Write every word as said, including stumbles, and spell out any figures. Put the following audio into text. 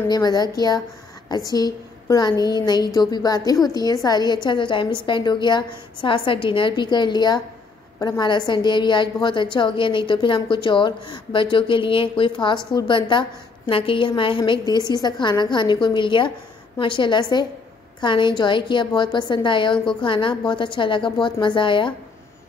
हमने मज़ा किया, अच्छी पुरानी नई जो भी बातें होती हैं सारी, अच्छा सा टाइम स्पेंड हो गया, साथ साथ डिनर भी कर लिया और हमारा संडे भी आज बहुत अच्छा हो गया। नहीं तो फिर हम कुछ और बच्चों के लिए कोई फास्ट फूड बनता, ना कि ये हमारे हमें एक देसी सा खाना खाने को मिल गया। माशाल्लाह से खाना एंजॉय किया, बहुत पसंद आया उनको खाना, बहुत अच्छा लगा, बहुत मज़ा आया।